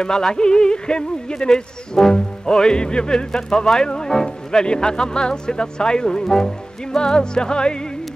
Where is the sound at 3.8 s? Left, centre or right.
Left.